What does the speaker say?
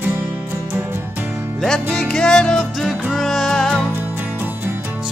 Let me get off the ground.